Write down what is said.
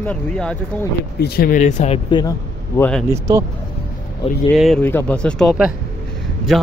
मैं रुई आ चुका हूँ। ये पीछे मेरे साइड पे ना वो है निस्तो, और ये रुई का बस स्टॉप है जहाँ।